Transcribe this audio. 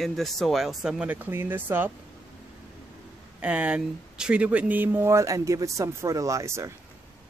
In the soil. So I'm going to clean this up and treat it with neem oil and give it some fertilizer.